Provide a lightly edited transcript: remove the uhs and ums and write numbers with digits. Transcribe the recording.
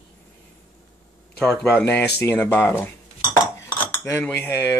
Talk about nasty in a bottle. Then we have